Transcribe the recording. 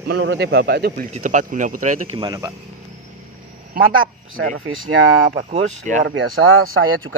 Menurut Bapak itu beli di tempat Gunaputra itu gimana, Pak? Mantap, servisnya bagus, luar biasa. Saya juga